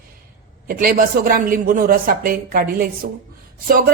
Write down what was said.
એટલે 200 ગ્રામ લીંબુનો રસ આપણે કાઢી લઈશું. 100 ગ્રામ.